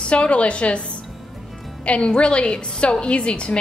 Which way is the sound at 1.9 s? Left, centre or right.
Left.